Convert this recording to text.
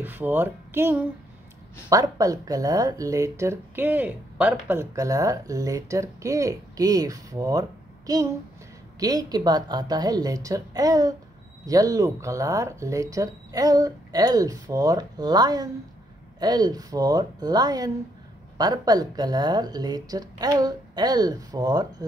For king. Purple colour letter K, purple colour letter K, K for king. K के बाद आता है letter L, yellow colour letter L, L for lion, L for lion. Purple colour letter L, L for